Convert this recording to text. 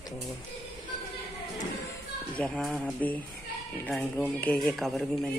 तो यहाँ अभी ड्राइंग रूम के ये कवर भी मैंने।